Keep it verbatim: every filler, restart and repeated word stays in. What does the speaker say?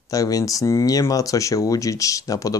Tak więc nie ma co się łudzić na podob-